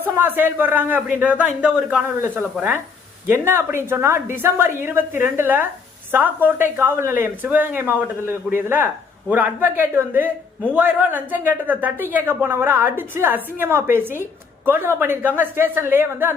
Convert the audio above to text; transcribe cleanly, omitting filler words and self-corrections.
மோசமா செயல்படுறாங்க அப்படின்றத தான் இந்த ஒரு காணொலியில சொல்ல போறேன். என்ன அப்படின்னு சொன்னா, டிசம்பர் 22 சாக்கோட்டை காவல் நிலையம் சிவகங்கை மாவட்டத்தில் இருக்கக்கூடியதுல ஒரு அட்வொகேட் வந்து 3000 ரூபாய் லஞ்சம் கேட்டதை தட்டி கேட்க போனவரை அடிச்சு அசிங்கமா பேசி கொடுமை பண்ணிருக்காங்க. ஸ்டேஷன்லயே வந்து.